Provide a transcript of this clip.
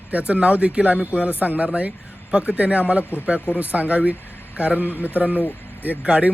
त्याचं नाव देखील आम्ही कोणाला सांगणार नाही, फक्त त्याने आम्हाला कृपया करून सांगावी. कारण मित्रांनो, एक गाडी.